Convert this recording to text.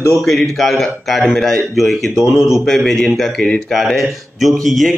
दो credit card मेरा जो है कि दोनों रुपए वेरिएंट का क्रेडिट कार्ड है, जो कि ये।